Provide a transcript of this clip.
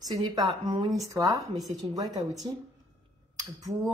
Ce n'est pas mon histoire, mais c'est une boîte à outils pour